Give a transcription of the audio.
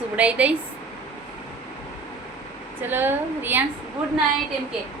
સુવડાઈ દઈશ. ચલો રિયાંશ, good night એમ કે.